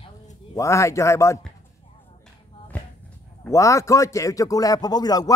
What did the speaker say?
Quá hay cho hai bên. Quá khó chịu cho cô Le pha bóng rồi.